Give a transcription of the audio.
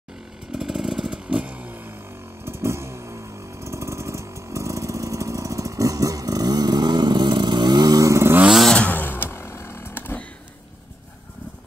(no speech)